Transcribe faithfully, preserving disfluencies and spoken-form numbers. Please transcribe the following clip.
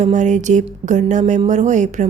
તમારે જે ઘરના મેમ્બર હોય એ પ્રમાણે.